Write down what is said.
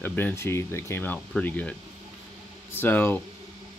A benchy that came out pretty good. So.